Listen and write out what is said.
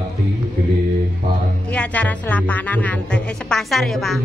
Iki acara selapanan ngantek sepasar ya, Pak.